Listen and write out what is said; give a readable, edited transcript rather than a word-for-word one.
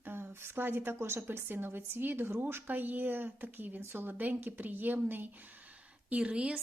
В складі також апельсиновий цвіт, грушка є, такий він солоденький, приємний, ірис.